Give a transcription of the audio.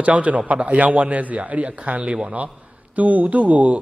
အကြောင်းကျွန်တော်ဖတ်တာအရမ်းဝမ်းနည်းစရာအဲ့ဒီအခန်းလေးပေါ့နော်။သူ့ကို။